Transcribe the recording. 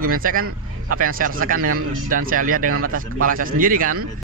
Argumen saya kan apa yang saya rasakan dan saya lihat dengan mata kepala saya sendiri kan.